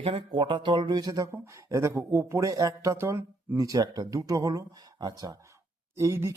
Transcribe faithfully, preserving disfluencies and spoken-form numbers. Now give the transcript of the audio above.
এখানে কটা তল রয়েছে দেখো, এ দেখো ওপরে একটা তল, নিচে একটা, দুটো হলো। আচ্ছা, এই দিকে।